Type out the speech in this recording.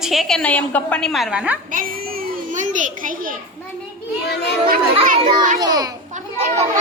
છે કે નહીં એમ ગપ્પા નહીં મારવાના. બેન, મને દેખાય છે.